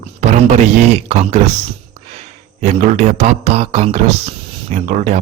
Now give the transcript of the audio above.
பரம்பரையே காங்கிரஸ். எங்களுடைய தாத்தா காங்கிரஸ், எங்களுடைய.